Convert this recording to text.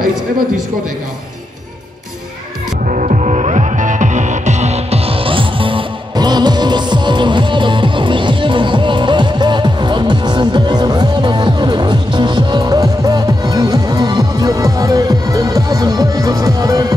დაიწყება დისკოტეკა.